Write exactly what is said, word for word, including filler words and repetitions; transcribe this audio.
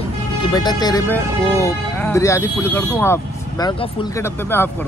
कि बेटा तेरे में वो बिरयानी फुल कर दूं हाफ, मैं कहा फुल के डब्बे में हाफ कर।